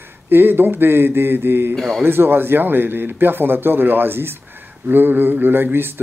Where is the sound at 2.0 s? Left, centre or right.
Right.